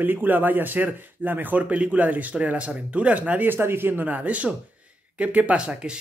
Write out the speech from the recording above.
Película vaya a ser la mejor película de la historia de las aventuras. Nadie está diciendo nada de eso. ¿Qué pasa? ¿Que